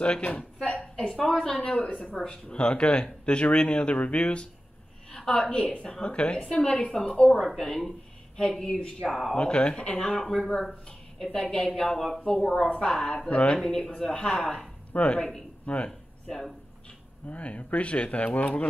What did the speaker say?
Second? But as far as I know, it was the first one. Okay. Did you read any of the reviews? Yes. Uh-huh. Okay. Yeah, somebody from Oregon had used y'all. Okay. And I don't remember if they gave y'all a 4 or 5, but I mean, it was a high rating. Right. So. All right. Appreciate that. Well, we're going